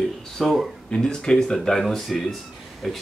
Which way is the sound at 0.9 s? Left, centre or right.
Centre.